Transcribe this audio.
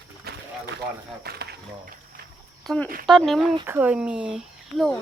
เอาไปก่อนนะครับ ต้นนี้มันเคยมีลูก